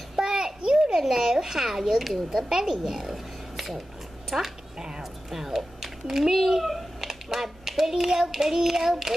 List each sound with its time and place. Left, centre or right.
0.1 s a sound: centre
0.6 s children playing: right
0.9 s a child's voice: centre